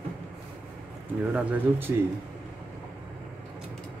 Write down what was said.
Nhớ đặt dây giúp chỉ.